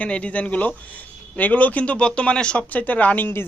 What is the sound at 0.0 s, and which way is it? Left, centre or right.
Speech, left.